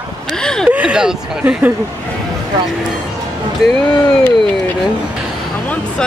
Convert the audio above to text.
That was funny. Wrong. Dude. I want